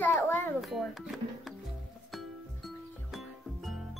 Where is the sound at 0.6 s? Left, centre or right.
Centre.